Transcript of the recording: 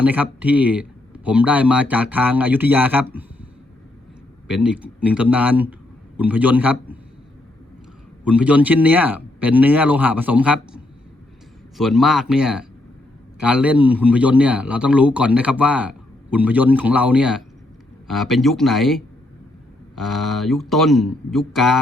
นะครับที่ผมได้มาจากทางอยุธยาครับ เป็นอีกหนึ่งตำนานหุ่นพยนต์ครับ หุ่นพยนต์ชิ้นนี้เป็นเนื้อโลหะผสมครับ ส่วนมากเนี่ย การเล่นหุ่นพยนต์เนี่ยเราต้องรู้ก่อนนะครับว่าหุ่นพยนต์ของเราเนี่ย เป็นยุคไหน ยุคต้น ยุคกลาง